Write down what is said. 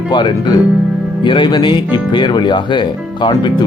என்று இறைவனே இப்பெயர் வழியாக காண்பித்து.